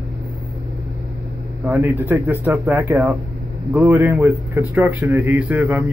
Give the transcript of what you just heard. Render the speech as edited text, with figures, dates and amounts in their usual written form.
I need to take this stuff back out, glue it in with construction adhesive. I'm